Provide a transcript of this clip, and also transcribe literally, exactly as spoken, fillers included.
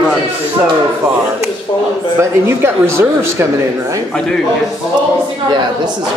Run so far. But, and you've got reserves coming in, right? I do, yes. Yeah, this is